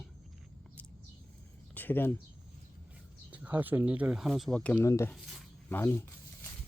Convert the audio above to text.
최대한 할 수 있는 일을 하는 수밖에 없는데 많이.